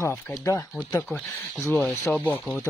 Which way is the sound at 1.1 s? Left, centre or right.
Left.